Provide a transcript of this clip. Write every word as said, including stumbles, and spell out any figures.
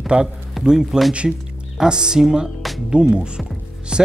Do implante acima do músculo.